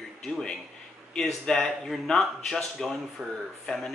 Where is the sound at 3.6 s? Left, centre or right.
Centre.